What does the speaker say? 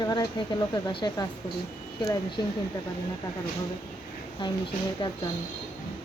ভাড়ায় থেকে লোকের বাসায় কাজ করি, সেলাই মেশিন কিনতে পারি না টাকার অভাবে। আমি মেশিনের কাজ জানি।